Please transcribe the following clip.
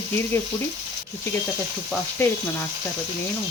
ಜೀರಿಗೆ ಪುಡಿ, ರುಚಿಗೆ ತಕ್ಕಷ್ಟು ಉಪ್ಪು ಅಷ್ಟೇ ಇದಕ್ಕೆ ನಾನು ಹಾಕ್ತಾ ಇರೋದು, ಇನ್ನೇನು.